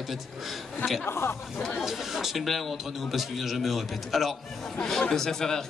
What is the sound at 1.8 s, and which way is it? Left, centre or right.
Speech, centre.